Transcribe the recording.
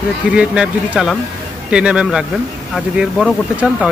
3/8 knife যদি চালান 10 mm রাখবেন, আর যদি এর বড় করতে চান তাহলে।